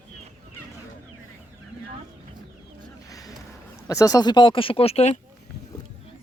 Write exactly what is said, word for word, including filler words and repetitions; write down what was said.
А ця селфі-палка що коштує?